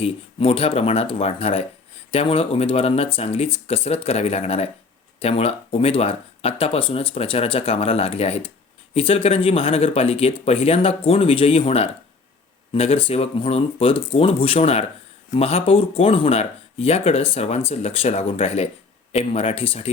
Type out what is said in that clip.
मोठ्या प्रमाणात वाढणार आहे. त्यामुळं उमेदवारांना चांगलीच कसरत करावी लागणार आहे. त्यामुळं उमेदवार आत्तापासूनच प्रचाराच्या कामाला लागले आहेत. इचलकरंजी महानगरपालिकेत पहिल्यांदा कोण विजयी होणार, नगरसेवक म्हणून पद कोण भूषवणार, महापौर कोण होणार याकडं सर्वांचं लक्ष लागून राहिले. एम मराठीसाठी.